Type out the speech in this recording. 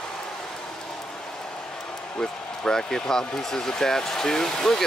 With brachiopod pieces attached too. Look